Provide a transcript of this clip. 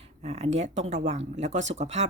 อันนี้ต้องระวังแล้วก็สุขภาพ